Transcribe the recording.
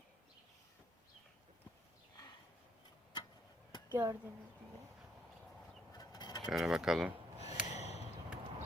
Gördüğünüz gibi. Şöyle bakalım.